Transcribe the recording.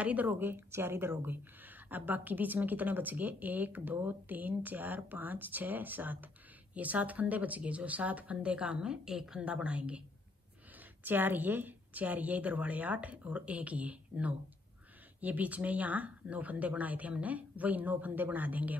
इधर हो गए, 4 इधर हो गए। अब बाकी बीच में कितने बच गए, 1 2 3 4 5 6 7, ये 7 फंदे बच गए। जो 7 फंदे का हम एक फंदा बनाएंगे। 4 ये, 4 ये इधर वाले 8 और 1 ये 9। ये बीच में यहाँ 9 फंदे बनाए थे हमने, वही 9 फंदे बना देंगे।